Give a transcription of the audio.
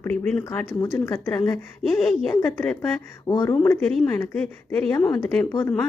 அப்படி இப்படின்னு காய்ச்சி மூச்சுன்னு கத்துறாங்க. ஏ ஏன் கத்துற? இப்போ உன் ரூம்னு தெரியுமா எனக்கு? தெரியாமல் வந்துட்டேன், போதுமா?